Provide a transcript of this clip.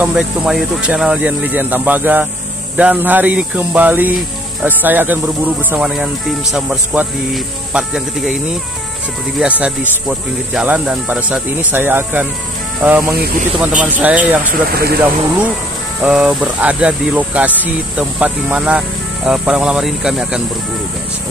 Welcome back to my YouTube channel Jen Legend Tambaga. Dan hari ini kembali saya akan berburu bersama dengan tim Sambar Squad di part yang ketiga ini. Seperti biasa di spot pinggir jalan. Dan pada saat ini saya akan mengikuti teman-teman saya yang sudah terlebih dahulu berada di lokasi tempat di mana pada malam hari ini kami akan berburu, guys.